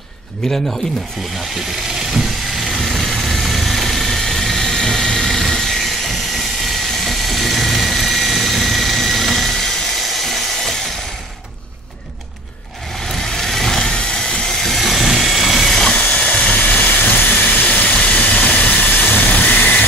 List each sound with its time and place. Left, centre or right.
0.4 s speech: centre
2.0 s vehicle: centre
10.0 s a sound: centre
13.1 s vehicle: centre
14.8 s vehicle: centre
15.9 s engine: left
16.5 s vehicle: left